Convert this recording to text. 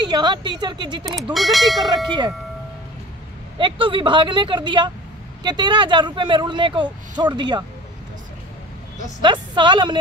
यहाँ टीचर की जितनी दुर्गति कर रखी है, एक तो विभाग ने कर दिया कि 13,000 रुपए में रुलने को छोड़ दिया। 10 साल हमने।